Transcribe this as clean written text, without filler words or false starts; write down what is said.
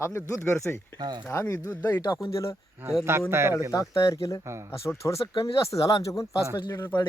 आपले दूध घरचं आहे. आम्ही दूध दही टाकून दिलं, त्यात लोणी ताक तयार केलं. काढलं, ताक तयार केलं. असं थोडंसं कमी जास्त झालं आमच्याकडून, 5-5 लिटर पर.